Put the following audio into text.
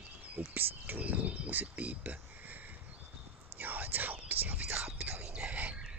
Ups, Entschuldigung, rauspiepen. Ja, jetzt haut das noch wieder ab da rein.